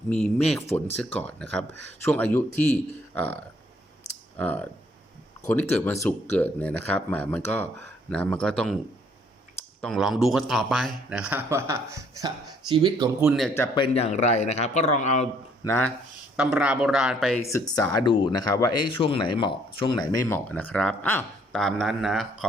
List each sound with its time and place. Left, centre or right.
0.1 s speech: centre
4.4 s speech: centre
9.8 s speech: centre
13.2 s speech: centre
13.6 s a man's voice: left
15.6 s speech: centre
16.4 s speech: centre
17.5 s speech: centre